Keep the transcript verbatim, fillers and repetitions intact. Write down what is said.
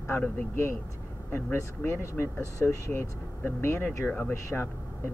out of the gate, and risk management associates the manager of a shop.